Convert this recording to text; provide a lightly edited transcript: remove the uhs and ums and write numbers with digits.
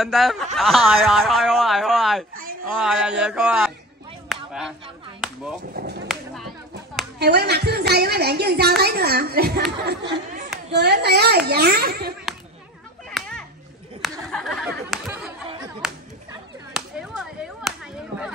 Lên. Rồi rồi rồi rồi rồi rồi về cô ơi. 3, 4. Thầy quay mặt xuống sao cho mấy bạn chứ sao thấy nữa ạ. Cười lên thầy ơi, dạ.